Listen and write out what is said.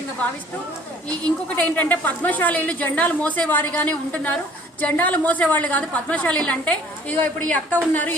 భావిస్తూ ఇంకొకటి ఏంటంటే పద్మశాలీలు జెండాలు మోసేవారిగానే ఉంటున్నారు. జెండాలు మోసేవాళ్ళు కాదు పద్మశాలీలు అంటే. ఇదిగో ఇప్పుడు ఈ అక్క ఉన్నారు.